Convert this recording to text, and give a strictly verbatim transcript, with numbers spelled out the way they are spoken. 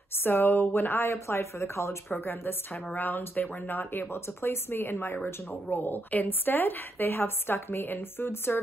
So when I applied for the college program this time around, they were not able to place me in my original role. Instead, they have stuck me in food service.